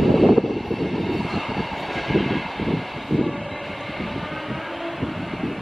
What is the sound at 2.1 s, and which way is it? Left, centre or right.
Vehicle, centre.